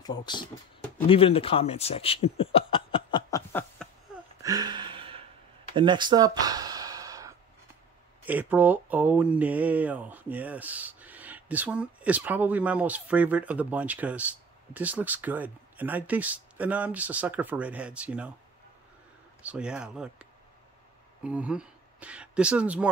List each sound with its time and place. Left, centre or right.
0.0 s speech: centre
4.4 s a sound: centre
5.8 s gasp: centre
8.3 s speech: centre
19.4 s speech: centre